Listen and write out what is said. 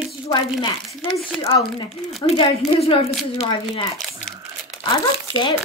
Decidueye VMAX. This is, oh no, oh no, there's no Decidueye VMAX. I was upset.